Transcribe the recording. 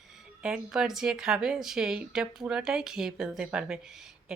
একবার যে খাবে সেইটা পুরাটাই খেয়ে ফেলতে পারবে।